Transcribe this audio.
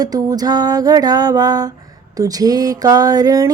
तुझा घडावा तुझे कारणी.